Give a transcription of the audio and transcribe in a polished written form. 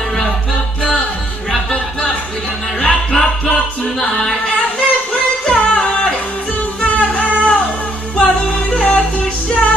Wrap up, up, wrap up, up. We're gonna wrap up, up tonight. And if we die tomorrow, what do we have to show?